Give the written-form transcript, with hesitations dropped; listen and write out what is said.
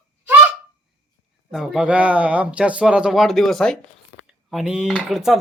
बघा, आमच्या स्वराचा वाढदिवस आहे आणि इकडे चाल.